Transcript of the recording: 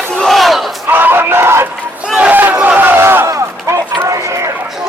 Слава нації!